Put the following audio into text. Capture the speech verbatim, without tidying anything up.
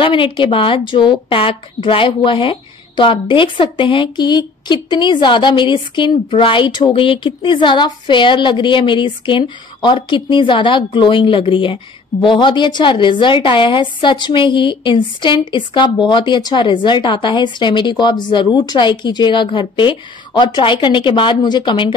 Minute के बाद जो पैक ड्राई हुआ है तो आप देख सकते हैं कि कितनी ज्यादा मेरी स्किन ब्राइट हो गई है, कितनी ज्यादा फेयर लग रही है मेरी स्किन और कितनी ज्यादा ग्लोइंग लग रही है। बहुत ही अच्छा रिजल्ट आया है, सच में ही इंस्टेंट इसका बहुत ही अच्छा रिजल्ट आता है। इस रेमेडी को आप जरूर ट्राई कीजिएगा घर पे और ट्राई करने के बाद मुझे कमेंट।